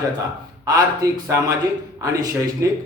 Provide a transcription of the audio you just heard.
आर्थिक, सामाजिक आणि शैक्षणिक.